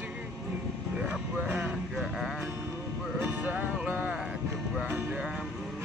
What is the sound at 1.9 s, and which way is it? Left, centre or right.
Music, centre.